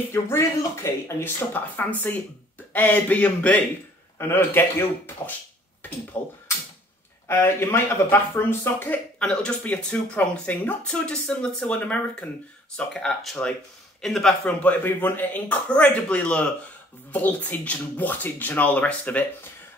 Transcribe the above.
If you're really lucky and you stop at a fancy Airbnb, I know, get you posh people, you might have a bathroom socket and it'll just be a two-pronged thing, not too dissimilar to an American socket actually, in the bathroom, but it'll be run at incredibly low voltage and wattage and all the rest of it.